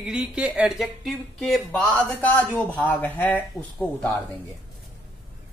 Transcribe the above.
Degree के adjective के बाद का जो भाग है उसको उतार देंगे।